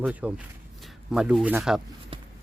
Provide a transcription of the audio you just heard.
ผู้ชม มาดูนะครับ